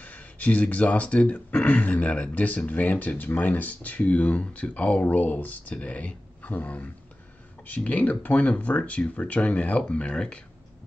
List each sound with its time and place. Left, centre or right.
0.0 s speech: left